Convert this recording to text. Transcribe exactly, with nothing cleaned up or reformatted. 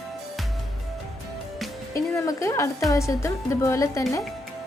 ഇനി നമുക്ക് അടുത്ത വശത്തും ഇതുപോലെ തന്നെ.